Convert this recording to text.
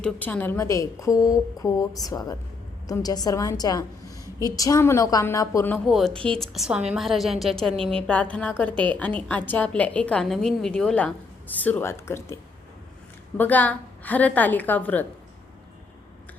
YouTube चॅनलमध्ये खूप खूप स्वागत. तुमच्या सर्वांच्या इच्छा मनोकामना पूर्ण होत हीच स्वामी महाराजांच्या चरणी मी प्रार्थना करते आणि आजच्या आपल्या एका नवीन व्हिडिओला सुरुवात करते. बघा, हरतालिका व्रत.